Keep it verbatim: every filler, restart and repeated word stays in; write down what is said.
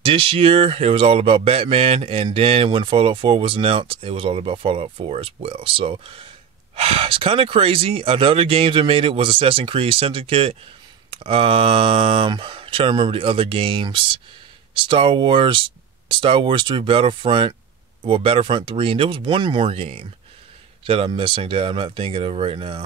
This year, it was all about Batman, and then when Fallout four was announced, it was all about Fallout four as well. So it's kind of crazy. Uh, the other games that made it was Assassin's Creed Syndicate. Um, I'm trying to remember the other games. Star Wars, Star Wars three Battlefront, well, Battlefront three, and there was one more game that I'm missing that I'm not thinking of right now.